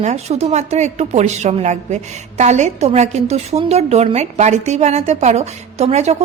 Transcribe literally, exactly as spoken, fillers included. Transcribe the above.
না, শুধুমাত্র একটু পরিশ্রম লাগবে। তাহলে তোমরা কিন্তু সুন্দর ডোরমেট বাড়িতেই বানাতে পারো। তোমরা যখন